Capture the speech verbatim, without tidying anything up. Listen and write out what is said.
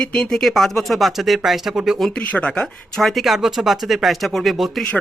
তিন থেকে পাঁচ বছর বাচ্চাদের প্রাইসটা পড়বে উনত্রিশশো টাকা, ছয় থেকে আট বছর বাচ্চাদের প্রাইসটা পড়বে বত্রিশশো।